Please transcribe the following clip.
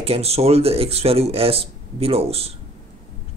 I can solve the x value as below.